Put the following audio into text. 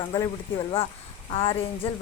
ರಂಗೋಲಿ ಬಿಡ್ತೀವಲ್ವ, ಆ ರೇಂಜಲ್ಲಿ.